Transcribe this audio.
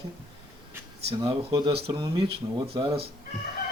Ціна виходить астрономічна. От зараз.